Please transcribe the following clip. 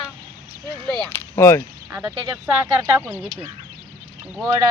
शिजलं या. होय. आता त्याच्यात साखर टाकून घेते गोड.